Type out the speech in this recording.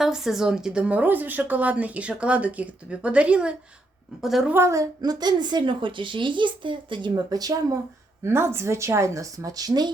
Став сезон Дідоморозів шоколадних і шоколадок, які тобі подарували, ну ти не сильно хочеш її їсти, тоді ми печемо надзвичайно смачний.